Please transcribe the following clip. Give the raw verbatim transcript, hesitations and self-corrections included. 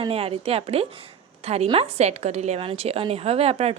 અને આ રીતે આપણે થાળીમાં સેટ કરી લેવાનું છે. અને હવે આપણા